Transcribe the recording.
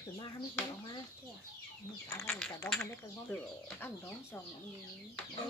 Khửn ꞌmá hả, ꞌmí ꞌcọ ꞌmá. Au ꞌvạy chả đóng hả, ꞌmí ꞌcọ ꞌmá. Ăn đóng song.